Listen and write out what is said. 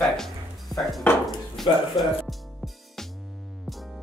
Fact. Fact. Fact.